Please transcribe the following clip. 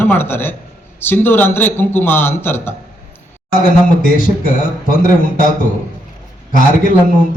ಮಾಡ್ತಾರೆ. ಸಿಂಧೂರ ಅಂದ್ರೆ ಕುಂಕುಮ ಅಂತ ಅರ್ಥ. ಆಗ ನಮ್ಮ ದೇಶಕ್ಕೆ ತೊಂದರೆ ಉಂಟಾತು. ಕಾರ್ಗಿಲ್ ಅನ್ನುವಂಥ.